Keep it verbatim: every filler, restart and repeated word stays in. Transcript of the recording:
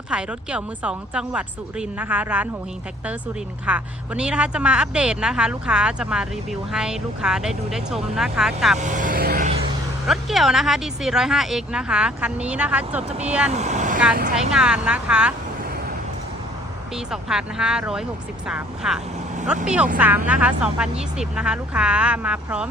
ขายรถเกี่ยวมือ สอง จังหวัดสุรินทร์นะคะ ร้านโหเฮงแท็กเตอร์สุรินทร์ค่ะ วันนี้นะคะจะมาอัปเดตนะคะ ลูกค้าจะมารีวิวให้ลูกค้าได้ดูได้ชมนะคะกับ รถเกี่ยวนะคะ ดี ซี หนึ่งศูนย์ห้า เอ็กซ์ นะคะ คันนี้นะคะจดทะเบียนการใช้งานนะคะ ปี สองพันห้าร้อยหกสิบสาม ค่ะ รถปี หกสาม นะคะ สองพันยี่สิบ นะคะ ลูกค้ามาพร้อม